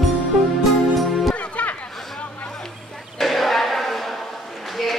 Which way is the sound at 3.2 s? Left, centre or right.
Centre.